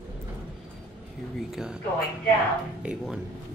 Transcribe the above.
Here we got Going down. A1.